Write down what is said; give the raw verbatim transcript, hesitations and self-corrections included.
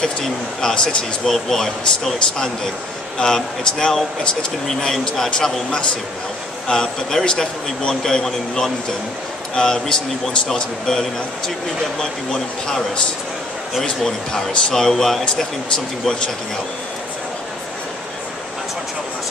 fifteen uh, cities worldwide. It's still expanding. Um, it's now it's, it's been renamed uh, Travel Massive now, uh, but there is definitely one going on in London. Uh, recently, one started in Berlin. I do believe there might be one in Paris. There is one in Paris, so uh, it's definitely something worth checking out.